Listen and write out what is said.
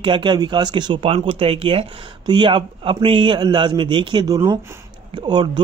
क्या क्या विकास के सोपान को तय किया है। तो ये आप अपने ही अंदाज में देखिए दोनों और।